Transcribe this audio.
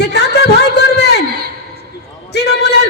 কাকে ভয় করবেন? তৃণমূলের।